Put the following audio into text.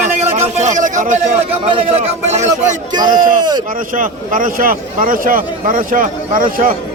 1200, 1200, 1200, 1200, 1200, 1200, 1200।